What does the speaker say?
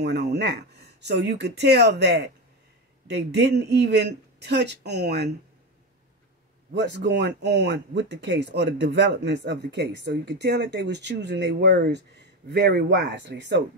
On now. So you could tell that they didn't even touch on what's going on with the case or the developments of the case. So you could tell that they was choosing their words very wisely. So